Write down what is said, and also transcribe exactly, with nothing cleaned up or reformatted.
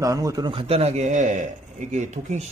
나오는 것들은 간단하게 이게 도킹.